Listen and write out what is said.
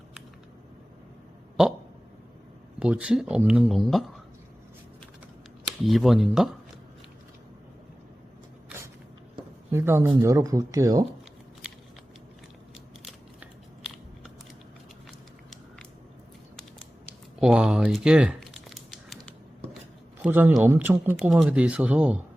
어? 뭐지? 없는 건가? 2번인가? 일단은 열어볼게요. 와, 이게 포장이 엄청 꼼꼼하게 돼 있어서.